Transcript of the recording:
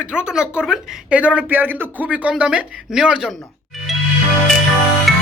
দ্রুত নক করবেন এই ধরনের পেয়ার কিন্তু খুবই কম দামে নেওয়ার জন্য।